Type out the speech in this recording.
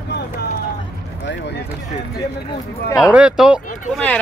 Mauretto! Com'era?